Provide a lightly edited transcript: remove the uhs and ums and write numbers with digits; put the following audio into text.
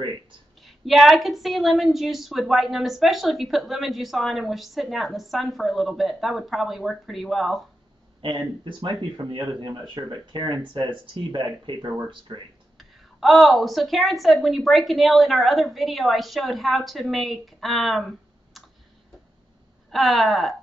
Great. Yeah, I could see lemon juice would whiten them, especially if you put lemon juice on and were sitting out in the sun for a little bit. That would probably work pretty well. And this might be from the other thing, I'm not sure, but Karen says tea bag paper works great. Oh, so Karen said when you break a nail, in our other video, I showed how to make